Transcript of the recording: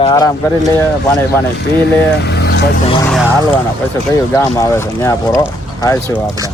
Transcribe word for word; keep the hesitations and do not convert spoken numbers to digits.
આરામ કરી લઈએ, પાણી બાણી પી લઈએ, પછી મને હાલવાના. પછી કયું ગામ આવે છે ત્યાં પોરો ખાઈશું આપણે.